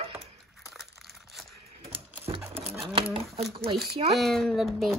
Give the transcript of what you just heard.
A Glaceon. And the big.